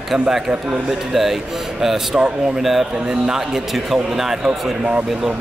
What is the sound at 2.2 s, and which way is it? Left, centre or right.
Speech, right.